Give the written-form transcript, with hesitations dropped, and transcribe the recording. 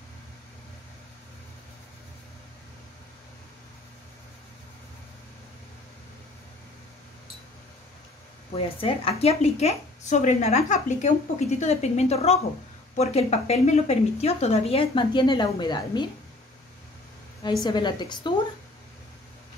Voy a hacer, aquí apliqué, sobre el naranja apliqué un poquitito de pigmento rojo, porque el papel me lo permitió, todavía mantiene la humedad, miren. Ahí se ve la textura.